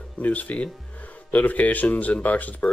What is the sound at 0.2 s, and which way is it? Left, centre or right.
Speech, left.